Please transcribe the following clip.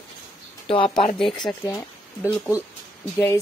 तो आप पर देख सकते हैं बिल्कुल।